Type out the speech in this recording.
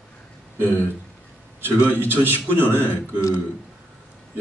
예, 제가 2019년에 그